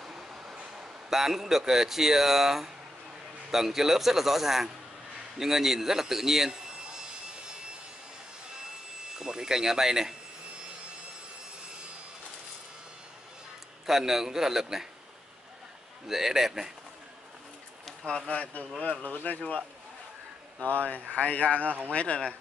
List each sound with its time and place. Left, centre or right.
0.0 s vehicle: centre
0.7 s speech: centre
5.4 s a sound: centre
9.2 s speech: centre
13.8 s speech: centre
16.1 s speech: centre
18.0 s speech: centre
20.6 s speech: left
21.6 s speech: right
21.9 s speech: left